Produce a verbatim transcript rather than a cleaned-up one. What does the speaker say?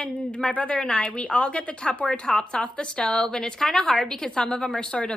And my brother and I, we all get the Tupperware tops off the stove, and it's kind of hard because some of them are sort of